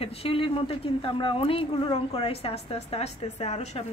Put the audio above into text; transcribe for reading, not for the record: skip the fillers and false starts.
শিউলির মধ্যে কিন্তু আমরা অনেকগুলো রং করাইছি, আস্তে আস্তে আসতেছে, আরো সামনে।